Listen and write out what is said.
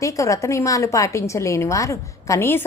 కార్తీక వ్రత నియమాలు పాటించలేని వారు కనీసం